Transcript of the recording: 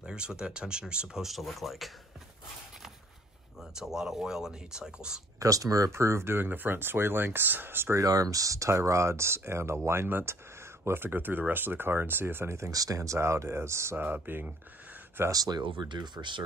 There's what that tensioner is supposed to look like. That's a lot of oil and heat cycles. Customer approved doing the front Swaylink, straight arms, tie rods, and alignment. We'll have to go through the rest of the car and see if anything stands out as being vastly overdue for service.